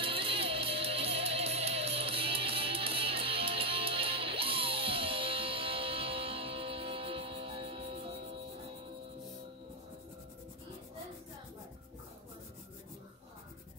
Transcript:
(no speech)